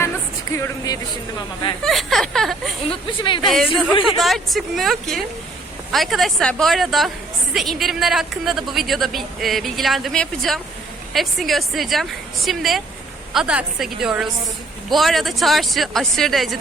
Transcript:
Nasıl çıkıyorum diye düşündüm ama ben. Unutmuşum evden Evden o kadar çıkmıyor ki. Arkadaşlar, bu arada size indirimler hakkında da bu videoda bir bilgilendirme yapacağım. Hepsini göstereceğim. Şimdi Adax'a gidiyoruz. Bu arada çarşı aşırı derecede